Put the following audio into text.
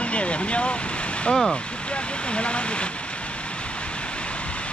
अँ।